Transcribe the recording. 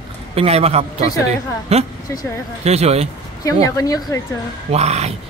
เป็นไงบ้างครับเจาะสะดือ เฉยๆค่ะ ฮะ เฉยๆค่ะ เฉย เข็มใหญ่กว่านี้ก็เคยเจอ ๆวาย